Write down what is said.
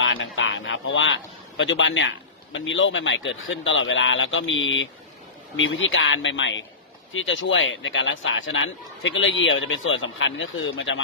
าลต่างๆนะครับ เพราะว่าปัจจุบันเนี่ยมันมีโรคใหม่ๆเกิดขึ้นตลอดเวลา แล้วก็มีวิธีการใหม่ ๆ ที่จะช่วยในการรักษา ฉะนั้นเทคโนโลยีมันจะเป็นส่วนสำคัญก็คือมันจะมา